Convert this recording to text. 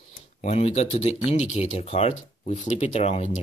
When we got to the indicator card, we flip it around in the